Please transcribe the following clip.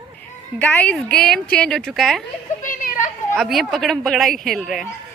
Guys game change हो चुका है, अब ये पकड़म पकड़ाई खेल रहे हैं।